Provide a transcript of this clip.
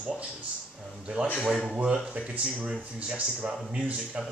Watch us. They liked the way we worked, they could see we were enthusiastic about the music and